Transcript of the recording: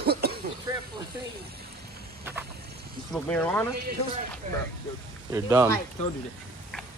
You smoke marijuana? You're dumb. Don't do that.